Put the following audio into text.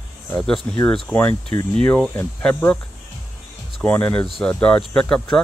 This one here is going to Neil in Pembroke. It's going in his Dodge pickup truck.